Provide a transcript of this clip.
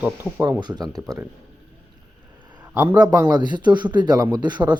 তথ্য পরামর্শ জানতে পারেন। আমরা বাংলাদেশের 64 জেলার মধ্যে সরাসরি।